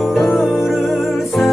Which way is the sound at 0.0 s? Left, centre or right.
Centre.